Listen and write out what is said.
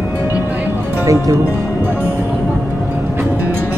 Thank you.